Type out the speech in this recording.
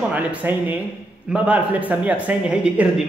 على البسينه، ما بعرف ليه بسميها بسينه، هيدي قردة.